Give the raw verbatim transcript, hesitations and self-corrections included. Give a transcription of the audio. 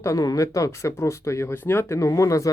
Ну, не так все просто його зняти. Ну, можна.